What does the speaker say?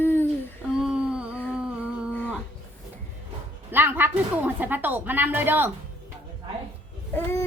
เออ ล้างผักในตู้ใส่ผ้าโตกมานำเลยเด้อ